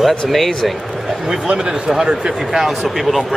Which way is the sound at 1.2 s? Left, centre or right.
Right.